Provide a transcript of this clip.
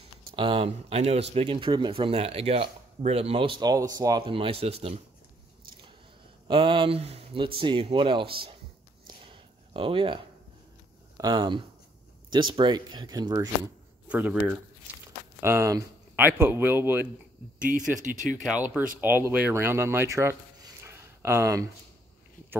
I noticed big improvement from that. I got rid of most all the slop in my system. Let's see, what else? Oh yeah. Disc brake conversion for the rear. I put Wilwood D52 calipers all the way around on my truck. For